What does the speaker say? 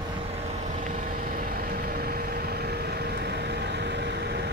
(no speech)